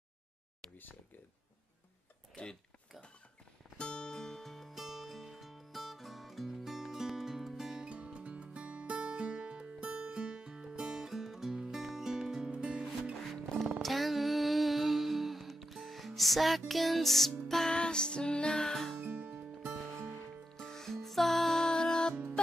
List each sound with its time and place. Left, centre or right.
2.4 s speech: left
3.7 s music: centre
7.7 s music: right
13.8 s music: centre
17.6 s music: centre
18.9 s music: right
20.1 s music: centre